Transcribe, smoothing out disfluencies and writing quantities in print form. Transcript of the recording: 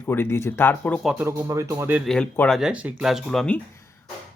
করে দিয়েছি। তারপরও কত রকমভাবে তোমাদের হেল্প করা যায়, সেই ক্লাসগুলো আমি।